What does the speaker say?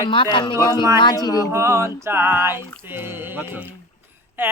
মাথার লেগে আমি মাঝি রে। মোহন চাইছে।